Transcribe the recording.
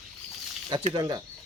ఖచ్చితంగా.